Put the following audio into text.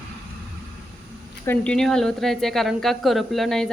Continue हलवत राहायचं आहे, कारण का करपलं नाही.